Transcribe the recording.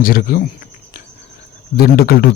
இருக்குது. திண்டுக்கல் டு.